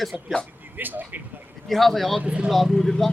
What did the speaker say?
ಸತ್ಯ. ಇತಿಹಾಸ ಯಾವತ್ತೂ ಸುಳ್ಳು ಆಗುವುದಿಲ್ಲ.